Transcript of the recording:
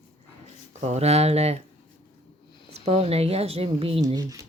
Korale z polnej jarzębiny.